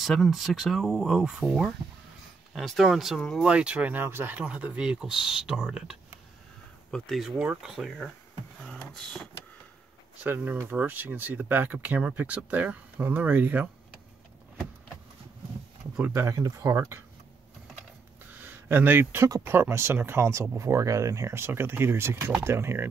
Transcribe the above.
76004. And it's throwing some lights right now because I don't have the vehicle started. But these were clear. Let's set it in reverse. You can see the backup camera picks up there on the radio. We'll put it back into park. And they took apart my center console before I got in here. So I've got the heater AC control down here.